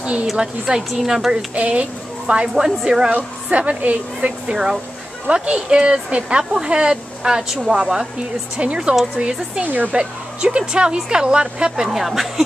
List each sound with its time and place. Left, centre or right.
0.0 s a woman's voice: right
0.4 s speech: centre
1.5 s speech: right
3.4 s a woman's voice: right
9.9 s speech: right
11.9 s speech: centre